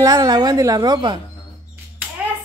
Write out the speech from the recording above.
Lara, la Wendy, la ropa.